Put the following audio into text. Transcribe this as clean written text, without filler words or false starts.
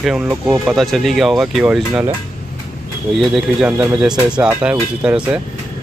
उन लोग को पता चल ही गया होगा कि ओरिजिनल है। तो ये देख लीजिए अंदर में जैसे जैसे आता है उसी तरह से।